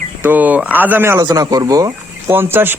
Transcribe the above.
তো আজ আমি আলোচনা করব 50।